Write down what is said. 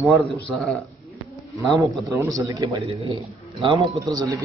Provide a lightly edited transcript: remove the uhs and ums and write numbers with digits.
ಸೋಮವಾರ ದಿವಸ ನಾಮಪತ್ರವನ್ನು ಸಲ್ಲಿಕೆ ಮಾಡಿದ್ದೀನಿ. ನಾಮಪತ್ರ ಸಲ್ಲಿಕೆ.